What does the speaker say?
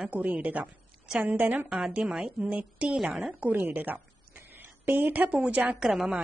കുറിയിടുക. ചന്ദനം ആദ്യമായി നെറ്റിയിലാണ് കുറിയിടുക. പീഠപൂജാക്രമമായി.